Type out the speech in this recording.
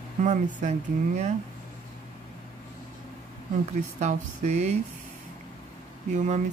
Uma miçanguinha, um cristal 6 e uma.